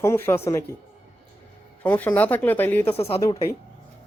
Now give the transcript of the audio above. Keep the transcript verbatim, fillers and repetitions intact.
সমস্যা আছে নাকি? সমস্যা না থাকলে তাইলে হইতাছে ছাদে উঠাই।